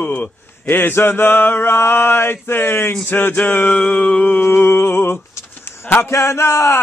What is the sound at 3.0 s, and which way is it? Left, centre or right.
Speech, left.